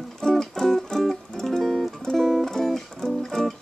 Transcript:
(no speech)